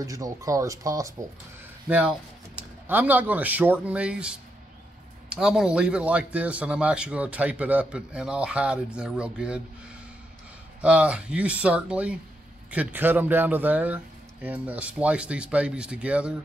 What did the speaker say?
Original car as possible. Now, I'm not going to shorten these. I'm going to leave it like this, and I'm actually going to tape it up, and I'll hide it in there real good. You certainly could cut them down to there and splice these babies together.